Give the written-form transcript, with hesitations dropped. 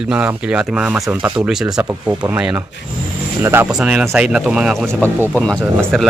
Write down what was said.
Mga kamukil, yung ating mga mason, patuloy sila sa pagpupurma yan, no? Natapos na nilang side na to mga kamukil sa pagpupurma. So Master.